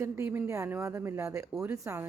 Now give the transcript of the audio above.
ടീമിന്റെ അനുവാദമില്ലാതെ ഒരു സാധനം.